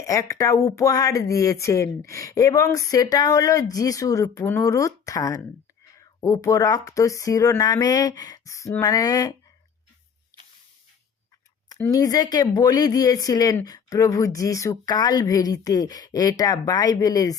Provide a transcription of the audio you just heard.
একটা উপহার দিয়েছেন এবং সেটা হলো যিশুর পুনরুত্থান। উপরোক্ত শিরোনামে মানে নিজেকে বলি দিয়েছিলেন প্রভু যিশু কালভেরিতে। এটা বাইবেলের।